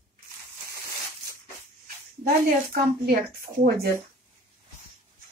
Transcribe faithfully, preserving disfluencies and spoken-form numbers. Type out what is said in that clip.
Далее в комплект входит